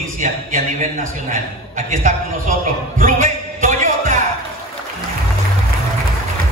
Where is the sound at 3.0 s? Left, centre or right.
Right.